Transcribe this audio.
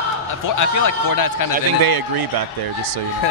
I feel like Fortnite's kind of. I think they agree back there, just so you know.